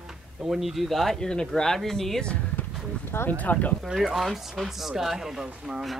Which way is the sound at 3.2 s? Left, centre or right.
Left.